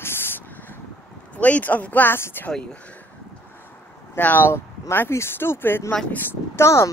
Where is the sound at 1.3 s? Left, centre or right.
Centre.